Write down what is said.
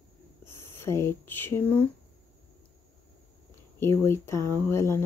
Sétimo. E o oitavo é lá na